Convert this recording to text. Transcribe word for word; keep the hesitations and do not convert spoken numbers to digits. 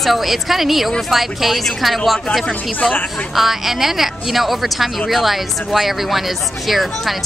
So it's kind of neat. Over five Ks, you kind of walk with different people. Uh, and then, you know, over time you realize why everyone is here kind of.